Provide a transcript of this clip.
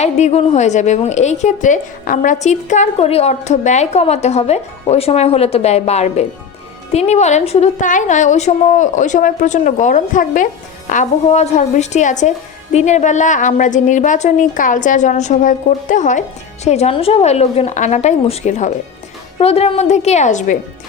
দ্বিগুণ হয়ে যাবে এবং এই ক্ষেত্রে আমরা চিৎকার করি অর্থ ব্যয় কমাতে হবে, ওই সময় হলে তো ব্যয় বাড়বে। তিনি বলেন, শুধু তাই নয়, ওই সময় প্রচণ্ড গরম থাকবে, আবহাওয়া ঝড় বৃষ্টি আছে, দিনের বেলা আমরা যে নির্বাচনী কালচার জনসভায় করতে হয় সেই জনসভায় লোকজন আনাটাই মুশকিল হবে, রোদের মধ্যে কে আসবে?